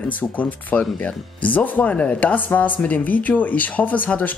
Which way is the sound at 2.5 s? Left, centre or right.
Left.